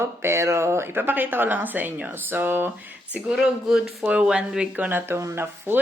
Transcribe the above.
Pero ipapakita ko lang sa inyo. So, siguro good for one week ko na itong na food.